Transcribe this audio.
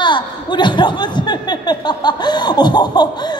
우리 여러분들. 오.